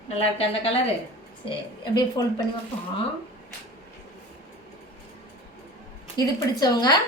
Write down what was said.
நல்லா இருக்கு அந்த கலரு. சரி, அப்படியே ஃபோல்ட் பண்ணி வைப்போம். இது பிடிச்சவங்க.